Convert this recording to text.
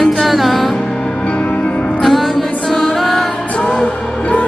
괜찮아. 꿈에서라도.